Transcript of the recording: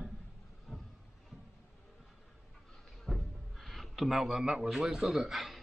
Doesn't help that that was loose, does it?